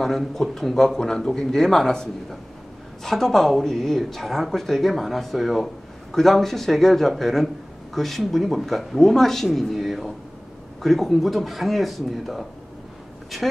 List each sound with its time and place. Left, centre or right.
0.0 s a man's voice: centre